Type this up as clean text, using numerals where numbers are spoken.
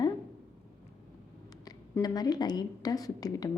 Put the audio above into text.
இந்த மாதிரி லைட்டாக சுற்றி விட்ட.